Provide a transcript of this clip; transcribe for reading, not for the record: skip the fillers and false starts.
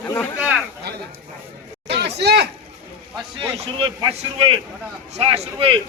200 रुपये, 500 रुपये, 600 रुपये.